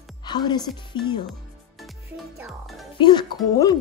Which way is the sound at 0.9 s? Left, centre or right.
Centre.